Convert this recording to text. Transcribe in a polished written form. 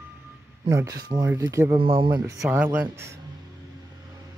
And I just wanted to give a moment of silence.